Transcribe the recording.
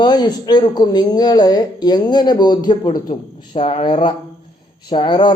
യുശ്ഇറുക്കും നിങ്ങളെ എങ്ങനെ ബോധ്യപ്പെടുത്തും. ഷഅറ. ഷഅറ.